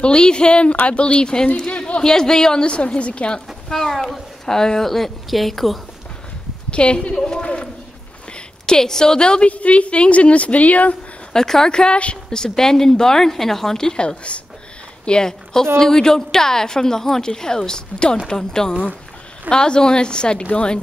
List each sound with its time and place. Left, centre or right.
0.0 s a woman's voice: left
1.7 s a sound: left
2.0 s a woman's voice: centre
3.7 s speech: centre
6.7 s a woman's voice: left
7.2 s a sound: centre
8.3 s speech: centre
9.5 s a woman's voice: left
11.3 s a woman's voice: centre; by 12.2 s left
12.3 s a woman's voice: centre
15.0 s a woman's voice: centre